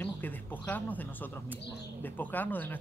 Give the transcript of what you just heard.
Tenemos que despojarnos de nosotros mismos, despojarnos de nuestra